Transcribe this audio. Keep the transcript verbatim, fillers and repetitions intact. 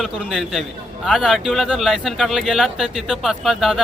करून देण्यात यावी. आज आर टी ओला जर लायसन काढायला गेलात तर तिथं पाच पाच दहा दहा.